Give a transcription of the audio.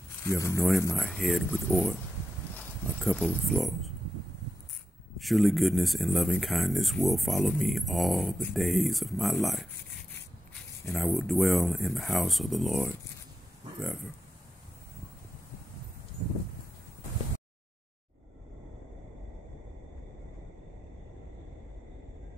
You have anointed my head with oil. My cup overflows. Surely goodness and loving kindness will follow me all the days of my life, and I will dwell in the house of the Lord forever.